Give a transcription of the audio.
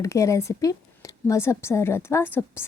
ಅಡುಗೆ ರೆಸಿಪಿ ಮೊಸಪ್ಪು ಸಾರು ಅಥವಾ ಸೊಪ್ಪು.